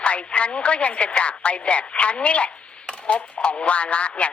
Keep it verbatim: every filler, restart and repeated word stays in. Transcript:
ไปฉันก็ยังจะจากไปแบบฉันนี่แหละ ครบของวาระอย่าง